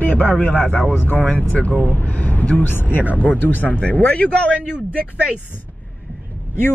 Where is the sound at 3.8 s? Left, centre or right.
Left.